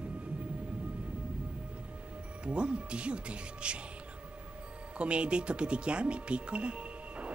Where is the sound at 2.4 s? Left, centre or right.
Right.